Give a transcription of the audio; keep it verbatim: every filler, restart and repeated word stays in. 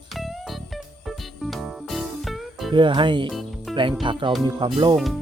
เพื่อให้แปลงผักเรามีความโล่ง